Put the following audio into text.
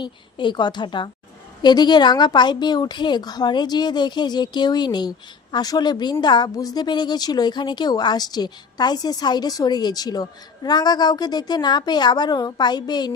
এই কথাটা। এদিকে রাঙা পাইপ বেয়ে উঠে ঘরে গিয়ে দেখে যে কেউই নেই। আসলে বৃন্দা বুঝতে পেরে গেছিলো এখানে কেউ আসছে, তাই সে সাইডে সরে গেছিলো। রাঙা কাউকে দেখতে না পেয়ে আবারও পাইপ বেয়ে।